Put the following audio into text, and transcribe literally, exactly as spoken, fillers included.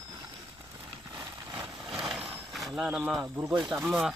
ಎಲ್ಲ ನಮ್ಮ ಗುರುಗಳು ತಮ್ಮ.